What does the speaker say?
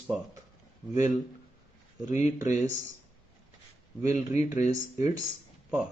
Path, will retrace its path.